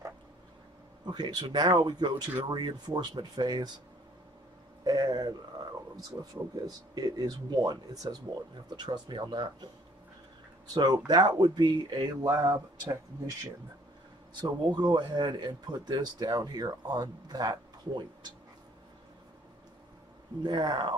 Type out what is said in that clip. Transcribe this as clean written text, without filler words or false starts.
Okay, so now we go to the reinforcement phase, and I don't know if it's going to focus. It is 1. It says 1. You have to trust me on that. So that would be a lab technician. So we'll go ahead and put this down here on that point. Now,